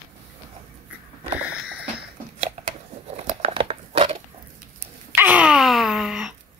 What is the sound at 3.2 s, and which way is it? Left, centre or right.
Crumpling, right.